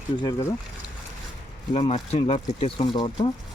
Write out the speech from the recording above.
చూసారు కదా, ఇలా మట్టిని ఇలా పెట్టేసుకున్న తర్వాత.